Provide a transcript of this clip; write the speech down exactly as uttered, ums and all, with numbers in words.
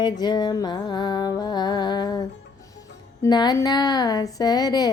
જમાવા. નાના સર.